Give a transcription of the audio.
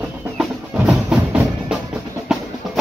(no speech)